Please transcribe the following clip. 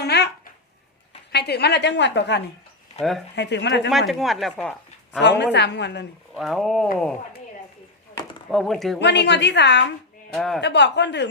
นะให้ถือมาแล้วจังหวัดต่อค่ะนี่ ฮะ ให้ถือมาแล้ว ถูก จังหวัด มาจักงวดแล้วพ่อ สองหรือสามงวดแล้วนี่ เอาว่าเพิ่นถือ วันนี้งวดที่สาม เออ จะบอกคนถือ